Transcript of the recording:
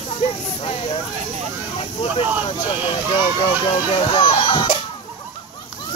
Not yet. I flip it and I chuck it. Go, go, go, go, go.